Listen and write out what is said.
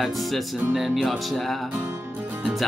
Sitting in your chair, and